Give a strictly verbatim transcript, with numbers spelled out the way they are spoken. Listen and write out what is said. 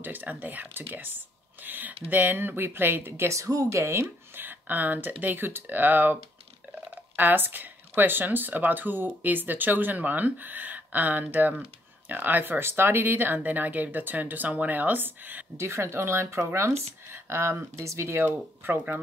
And they had to guess. Then we played Guess Who game, and they could uh, ask questions about who is the chosen one. And um, I first started it, and then I gave the turn to someone else. Different online programs, um, these video programs.